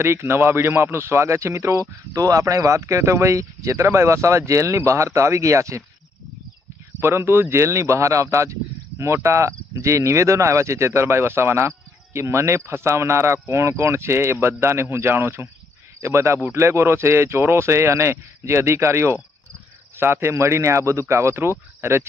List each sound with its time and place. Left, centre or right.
0.3 s a man's voice: right
7.0 s a man's voice: right
20.3 s speech: right